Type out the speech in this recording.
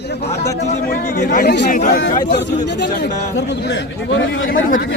आता ती जी मुलगी गेली, काय तरतूद आहे तुमच्याकडं?